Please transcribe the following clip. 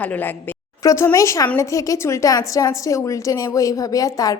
ভালো লাগবে। প্রথমেই সামনে থেকে চুলটা আঁচড়ে আঁচড়ে উল্টে নেব এইভাবে, আর তার।